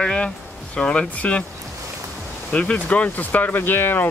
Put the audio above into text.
So let's see if it's going to start again or